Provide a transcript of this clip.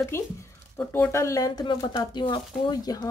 की। तो total length मैं बताती हूँ आपको, यहाँ।